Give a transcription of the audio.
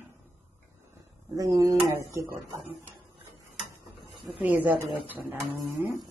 ഇതിങ്ങനെ ഇളക്കി കൊടുക്കണം. ഇത് ഫ്രീസറിൽ വെച്ചുകൊണ്ടാണ് ഇങ്ങനെ.